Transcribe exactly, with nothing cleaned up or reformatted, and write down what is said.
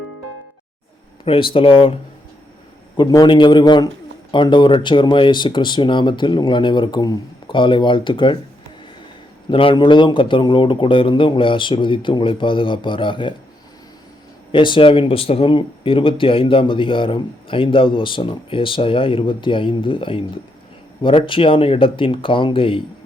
Praise the Lord. Good morning, everyone. ஆண்டவர் ரட்சகருமாய் இயேசு கிறிஸ்துவின் நாமத்தில் உங்கள் அனைவருக்கும் காலை வாழ்த்துக்கள். இந்த நாள் முழுவதும் கர்த்தர் உங்களோடு கூட இருந்து உங்களை ஆசீர்வதித்து உங்களை பாதுகாப்பாராக. ஏசாயாவின் புஸ்தகம் இருபத்தி ஐந்தாம் அதிகாரம் ஐந்தாவது வசனம். ஏசாயா இருபத்தி ஐந்து ஐந்து. வறட்சியான இடத்தின் காங்கை.